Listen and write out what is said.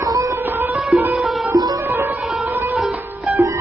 (no speech)